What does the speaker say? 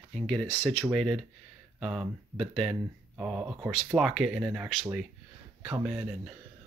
and get it situated. But then I'll, of course, flock it and then actually come in and